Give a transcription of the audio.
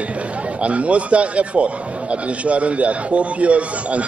And muster effort at ensuring their copious and